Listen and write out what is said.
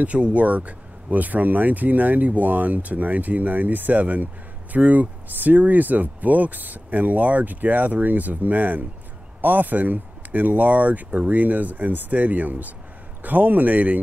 Work was from 1991 to 1997 through series of books and large gatherings of men, often in large arenas and stadiums, culminating.